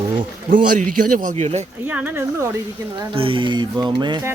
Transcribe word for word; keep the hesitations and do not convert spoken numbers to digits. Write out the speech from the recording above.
ഇവിടെ ആരും ഇരിക്കാഞ്ഞ ഭാഗ്യമല്ലേ. ഈ അണ്ണൻ എന്നും അവിടെ ഇരിക്കുന്നത്. ദൈവമേ.